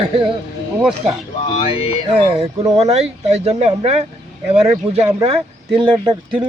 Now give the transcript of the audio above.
অবস্থা, হ্যাঁ, কোনো নাই। তাই জন্য আমরা এবারের পূজা আমরা 3 লক্ষ।